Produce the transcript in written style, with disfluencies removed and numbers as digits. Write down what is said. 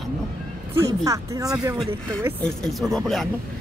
Sì, infatti, non l'abbiamo detto questo. È il suo compleanno.